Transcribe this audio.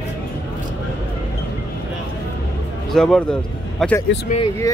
ज़बरदस्त। अच्छा, इसमें ये।